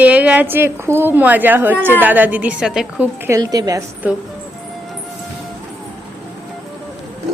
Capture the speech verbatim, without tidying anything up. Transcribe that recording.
পেয়ে গেছে, খুব মজা হচ্ছে, দাদা দিদির সাথে খুব খেলতে ব্যস্ত।